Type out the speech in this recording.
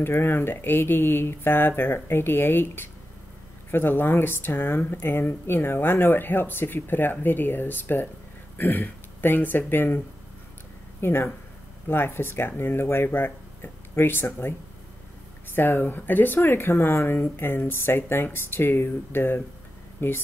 Around 85 or 88 for the longest time. And, you know, I know it helps if you put out videos, but things have been, you know, life has gotten in the way right recently. So I just wanted to come on and say thanks to the new